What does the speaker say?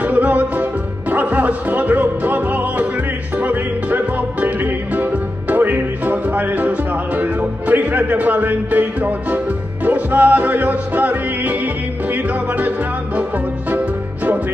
Noć, a kad smo drugo mogli smo vince popili, pojili smo za Jezu salo, tri frete palente i toc, u staroj ostarim i doma ne znamo poc. Što ti